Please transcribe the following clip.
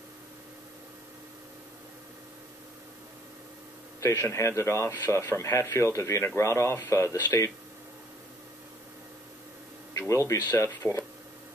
Station handed off from Hadfield to Vinogradov. The stage will be set for.